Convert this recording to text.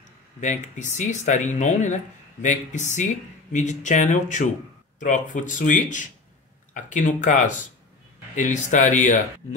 Bank PC estaria em none, né? Bank PC Mid Channel 2. Troca o foot switch. Aqui no caso, ele estaria